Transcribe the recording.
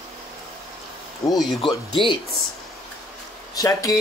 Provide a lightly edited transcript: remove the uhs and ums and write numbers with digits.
Oh, you got dates. Shaki.